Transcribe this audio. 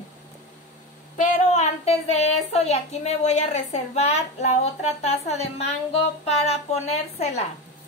Pero antes de eso, y aquí me voy a reservar la otra taza de mango para ponérsela.